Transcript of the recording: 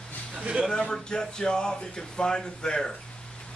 Whatever gets you off, you can find it there.